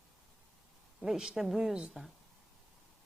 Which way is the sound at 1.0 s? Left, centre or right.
Centre.